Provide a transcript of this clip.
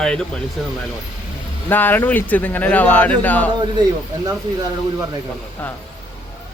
ആയാലും മനുഷ്യൻ നന്നായാലും മതി. ഇതാരാണ് വിളിച്ചത് ഇങ്ങനെ ഒരു അവാർഡ്? ഒരു മതം, ഒരു ദൈവം എന്നാണ് ശ്രീനാരായണ ഗുരു പറഞ്ഞേക്കുന്നത്. ആ.